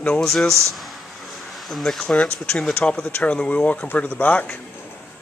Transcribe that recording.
Nose is, and the clearance between the top of the tire and the wheel well compared to the back.